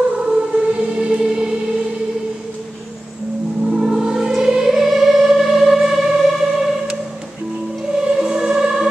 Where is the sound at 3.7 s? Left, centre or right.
Centre.